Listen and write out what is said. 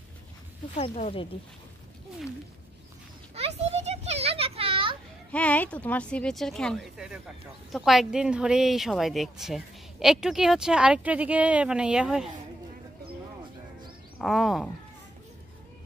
Ready. হ্যাঁ, এই তো তোমার সি বিচের খেল তো কয়েকদিন ধরেই সবাই দেখছে। একটু কি হচ্ছে আরেকটু এদিকে মানে ইয়ে হয়। ও।